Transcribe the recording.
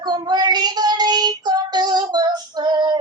வழிதனை காட்டுபவர்.